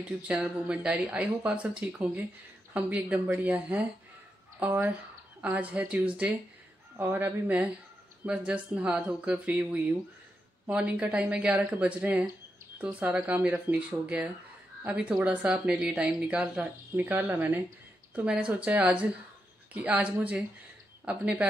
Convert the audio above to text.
YouTube channel women diary. I hope आप सब ठीक होंगे, हम भी एकदम बढ़िया हैं। और आज है ट्यूसडे और अभी मैं बस जस्ट नहा धोकर फ्री हुई हूँ। मॉर्निंग का टाइम है, 11 के बज रहे हैं, तो सारा काम मेरा फिनिश हो गया है। अभी थोड़ा सा अपने लिए टाइम निकाला मैंने, तो मैंने सोचा है आज कि आज मुझे अपने पैर।